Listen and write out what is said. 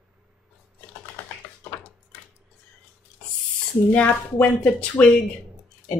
Snap went the twig, and